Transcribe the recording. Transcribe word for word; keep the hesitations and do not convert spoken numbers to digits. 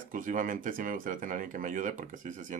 Exclusivamente sí me gustaría tener a alguien que me ayude porque sí se siente.